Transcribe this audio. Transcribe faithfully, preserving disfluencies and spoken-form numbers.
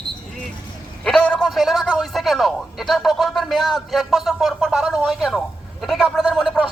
এটা এরকম ফেলে রাখা হয়েছে কেন? এটার প্রকল্পের মেয়াদ এক বছর পর পর বাড়ানো হয় কেন? এটা কি আপনাদের মনে প্রশ্ন?